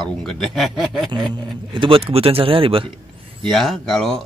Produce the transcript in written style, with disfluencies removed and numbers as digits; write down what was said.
Karung gede. Itu buat kebutuhan sehari-hari, Bah? Ya, kalau